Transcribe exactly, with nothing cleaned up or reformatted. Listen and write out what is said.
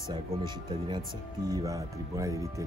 Come Cittadinanza Attiva, Tribunale dei diritti.